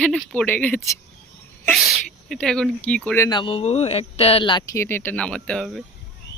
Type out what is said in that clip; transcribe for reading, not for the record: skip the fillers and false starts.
এখানে পড়ে গেছে, এটা এখন কি করে নামাবো? একটা লাঠি এনে এটা নামাতে হবে।